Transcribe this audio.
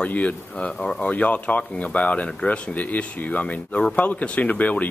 Are y'all talking about and addressing the issue? I mean, the Republicans seem to be able to